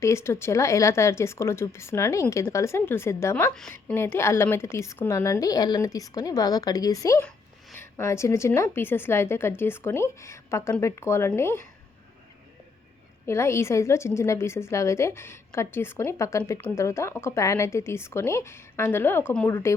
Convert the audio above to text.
Taste వచ్చేలా ఎలా తయారు చేసుకోవాలో చూపిస్తున్నాను. ఇంకెందుకు ఆలస్యం, చూసేద్దామా. నేనైతే అల్లం అయితే తీసుకున్నానండి. అల్లాన్ని తీసుకొని బాగా కడిగేసి చిన్న చిన్న పీసెస్లా అయితే కట్ చేసుకొని పక్కన పెట్టుకోవాలండి. ఇలా ఈ సైజులో చిన్న చిన్న పీసెస్ లాగా అయితే కట్ చేసుకొని పక్కన పెట్టుకున్న తర్వాత ఒక ప్యాన్ అయితే తీసుకొని అందులో ఒక 3